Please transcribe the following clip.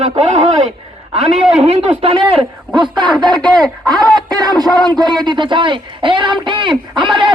করা হয়। আমি ওই হিন্দুস্তানের গুস্তাখদেরকে আরো একটি নাম স্মরণ করিয়ে দিতে চাই। এই নামটি আমাদের।